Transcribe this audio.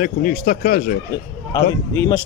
Nekom njih, šta kaže? Ali imaš.